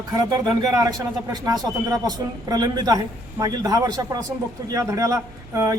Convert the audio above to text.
खरं तर धनगर आरक्षणाचा प्रश्न हा स्वातंत्र्यापासून प्रलंबित आहे. मागील 10 वर्षापासून बघतो की या धड्याला.